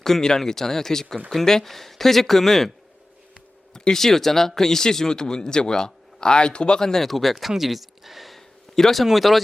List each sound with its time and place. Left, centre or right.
0.0 s speech: centre
3.8 s speech: centre
6.8 s speech: centre
8.7 s speech: centre